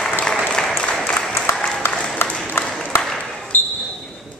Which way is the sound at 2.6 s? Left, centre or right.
Left.